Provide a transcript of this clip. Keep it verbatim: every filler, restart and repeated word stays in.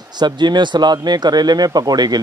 सब्जी में, सलाद में, करेले में, पकौड़े के लिए।